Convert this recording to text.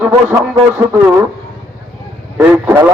যুব সংঘ শুধু এই খেলা।